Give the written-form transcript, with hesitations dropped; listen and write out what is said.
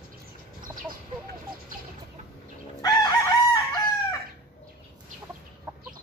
(no speech)